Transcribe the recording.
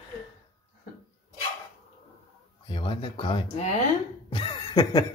E guarda qua. Eh?